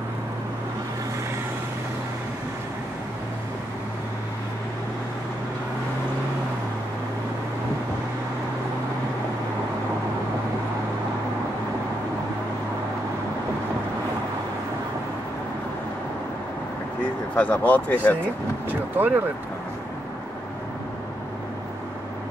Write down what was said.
Aqui faz a volta e reto. Sim, giratória reto.